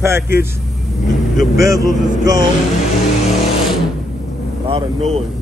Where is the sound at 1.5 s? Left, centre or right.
Centre.